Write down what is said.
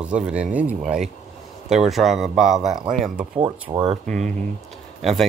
Was living in anyway. They were trying to buy that land, the ports were, and things.